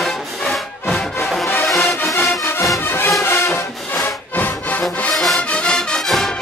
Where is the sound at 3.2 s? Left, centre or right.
Left.